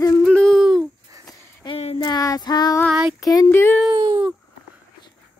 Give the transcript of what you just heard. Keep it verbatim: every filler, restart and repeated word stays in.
And blue, and that's how I can do.